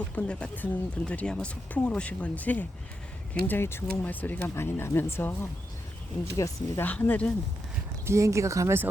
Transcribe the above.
분들 같은 분들이 아마 소풍을 오신 건지 굉장히 중국말 소리가 많이 나면서 움직였습니다. 하늘은 비행기가 가면서.